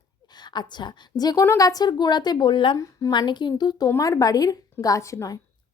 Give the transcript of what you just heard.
আচ্ছা, যে কোনো গাছের গোড়াতে বললাম মানে কিন্তু তোমার বাড়ির গাছ নয়।